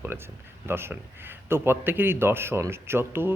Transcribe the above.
করেছেন দর্শনে। তো প্রত্যেকেরই দর্শন যত